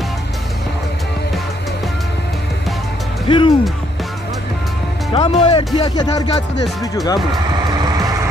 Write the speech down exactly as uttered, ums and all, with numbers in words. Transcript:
ფირუზ! გამოერთი აქეთ არ გაწყდეს ბიჭო, გამო.